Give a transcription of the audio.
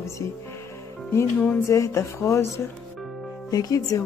Nintunze Daphrose yagize.